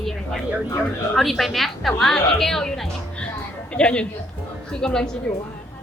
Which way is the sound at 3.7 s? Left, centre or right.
Centre.